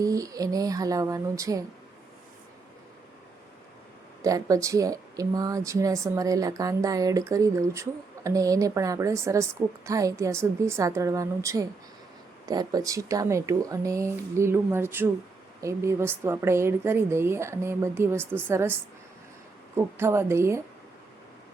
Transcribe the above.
એને હલાવવાનું છે. ત્યાર પછી એમાં ઝીણા સમારેલા કાંદા એડ કરી દઉં છું અને એને પણ આપણે સરસ કૂક થાય ત્યાં સુધી સાતળવાનું છે. ત્યાર પછી ટામેટું અને લીલું મરચું, એ બે વસ્તુ આપણે એડ કરી દઈએ અને બધી વસ્તુ સરસ કૂક થવા દઈએ.